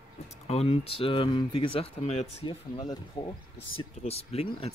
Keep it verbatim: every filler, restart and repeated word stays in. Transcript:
Und ähm, wie gesagt, haben wir jetzt hier von ValetPRO das Citrus Bling als